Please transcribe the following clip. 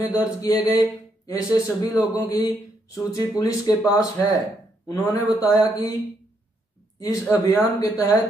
दर्ज किए गए ऐसे सभी लोगों की सूची पुलिस के पास है। उन्होंने बताया कि इस अभियान के तहत।